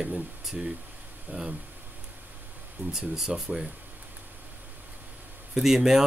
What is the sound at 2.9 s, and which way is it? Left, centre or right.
Speech, centre.